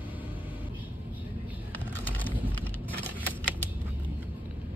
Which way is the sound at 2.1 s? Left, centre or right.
Centre.